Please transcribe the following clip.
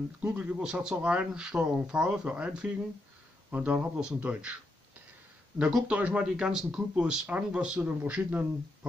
Google-Übersetzer rein, Steuerung V für einfügen und dann habt ihr es in Deutsch. Und da guckt ihr euch mal die ganzen Kubus an, was zu den verschiedenen